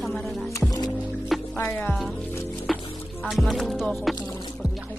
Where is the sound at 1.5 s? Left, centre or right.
Left.